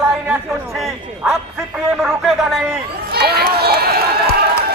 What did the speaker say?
Line add করছি, up CPM রুকেগা নেই।